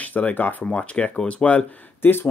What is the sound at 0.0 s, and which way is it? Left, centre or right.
Speech, left.